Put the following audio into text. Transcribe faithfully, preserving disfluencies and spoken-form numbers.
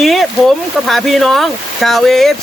นี้ผมก็พาพี่น้องชาว เอ เอฟ.